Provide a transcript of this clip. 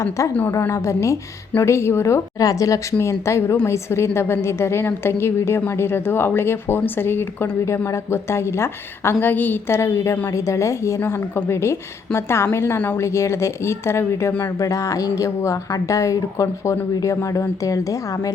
ಅಂತ ನೋಡೋಣ ಬನ್ನಿ. ನೋಡಿ, ಇವರು ರಾಜಲಕ್ಷ್ಮಿ ಅಂತ, ಇವರು ಮೈಸೂರಿಂದ ಬಂದಿದ್ದಾರೆ. ನಮ್ಮ ತಂಗಿ ವಿಡಿಯೋ ಮಾಡಿರೋದು. ಅವಳಿಗೆ ಫೋನ್ ಸರಿ ಹಿಡ್ಕೊಂಡು ವಿಡಿಯೋ ಮಾಡೋಕ್ಕೆ ಗೊತ್ತಾಗಿಲ್ಲ, ಹಂಗಾಗಿ ಈ ಥರ ವಿಡಿಯೋ ಮಾಡಿದ್ದಾಳೆ, ಏನು ಅನ್ಕೋಬೇಡಿ. ಮತ್ತು ಆಮೇಲೆ ನಾನು ಅವಳಿಗೆ ಹೇಳಿದೆ, ಈ ಥರ ವಿಡಿಯೋ ಮಾಡಬೇಡ, ಹಿಂಗೆ ಅಡ್ಡ ಹಿಡ್ಕೊಂಡು ಫೋನ್ ವಿಡಿಯೋ ಮಾಡು ಅಂತ ಹೇಳಿದೆ. ಆಮೇಲೆ.